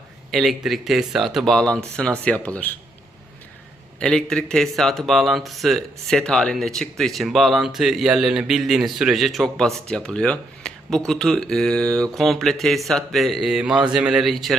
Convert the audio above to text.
Elektrik tesisatı bağlantısı nasıl yapılır? Elektrik tesisatı bağlantısı set halinde çıktığı için bağlantı yerlerini bildiğiniz sürece çok basit yapılıyor. Bu kutu komple tesisat ve malzemeleri içeren.